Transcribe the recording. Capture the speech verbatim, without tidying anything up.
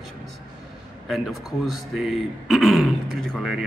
And of course, the critical area.